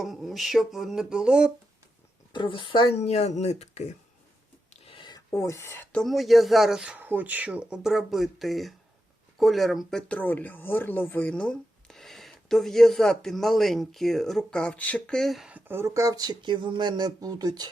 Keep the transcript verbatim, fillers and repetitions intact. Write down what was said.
Щоб не було провисання нитки. Ось, тому я зараз хочу обробити кольором петроль горловину, дов'язати маленькі рукавчики. Рукавчики в мене будуть.